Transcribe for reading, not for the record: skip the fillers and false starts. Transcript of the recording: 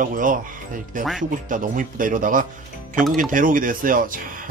아, 내가 키우고 싶다, 너무 이쁘다 이러다가 결국엔 데려오게 됐어요. 자,